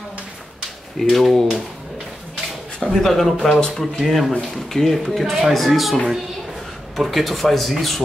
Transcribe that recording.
E eu ficava indagando pra elas, por quê, mãe? Por quê? Por que tu faz isso, mãe? Por que tu faz isso?